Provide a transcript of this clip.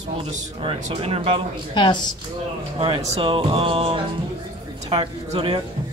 We'll just, all right, so enter battle. Pass. All right, so attack Zoodiac.